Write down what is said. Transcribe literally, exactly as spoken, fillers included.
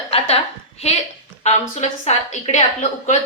आता हे आमसुलाचं सार इकडे आपलं उकळत.